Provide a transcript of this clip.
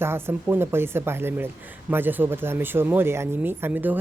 हा संपूर्ण परिसर पाहायला मिळेल. माझ्यासोबत रामेश्वर मोरे आणि मी, आम्ही दोघं.